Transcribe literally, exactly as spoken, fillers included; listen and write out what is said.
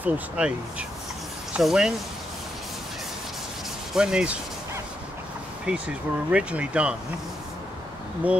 False age. So when when these pieces were originally done, more.